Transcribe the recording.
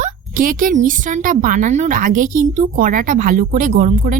কেকের মিশ্রণটা বানানোর আগে কিন্তু কড়াটা ভালো করে গরম করে।